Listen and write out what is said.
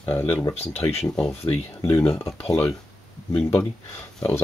A little representation of the Lunar Apollo moon buggy. That was